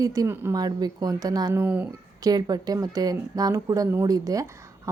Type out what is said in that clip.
ರೀತಿ ಮಾಡಬೇಕು ಅಂತ ನಾನು ಕೇಳ್ಪಟ್ಟೆ ಮತ್ತು ನಾನು ಕೂಡ ನೋಡಿದ್ದೆ.